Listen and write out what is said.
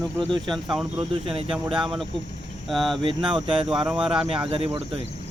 प्रदूषण, साऊंड प्रदूषण याच्यामुळे आम्हाला खूप वेदना होत आहेत. वारंवार आम्ही आजारी पडतो आहे.